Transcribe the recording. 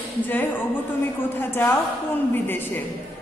যে ওগো তুমি কোথা যাও কোন বিদেশে।